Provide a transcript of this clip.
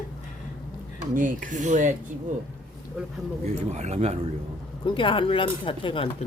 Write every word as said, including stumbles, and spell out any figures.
아니, 기부야, 기부. 원래 밥 먹어. 이게 지금 알람이 안 울려. 그게 안 울라면 자체가 안.